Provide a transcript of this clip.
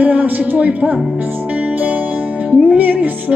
Krasi tvoj pas, miris.